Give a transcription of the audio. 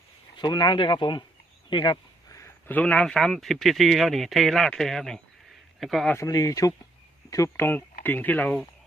ผสมน้ำด้วยครับผม นี่ครับ ผสมน้ำ30 ซีซีครับนี่เทราดเลยครับนี่ แล้วก็เอาสำลีชุบ ชุบตรงกิ่งที่เรา